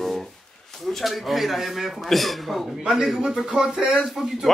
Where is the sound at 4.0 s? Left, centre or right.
Centre.